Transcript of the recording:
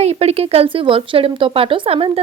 ఇప్పటికే కలిసి వర్క్ చేయడంతో పాటు సమంత.